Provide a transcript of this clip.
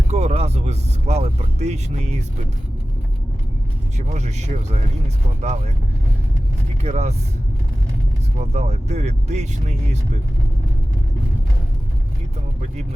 Якого разу ви склали практичний іспит? Чи, може, ще взагалі не складали? Скільки раз складали теоретичний іспит? І тому подібне.